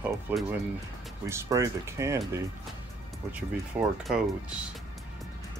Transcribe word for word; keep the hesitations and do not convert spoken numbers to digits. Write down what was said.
Hopefully when we spray the candy, which will be four coats,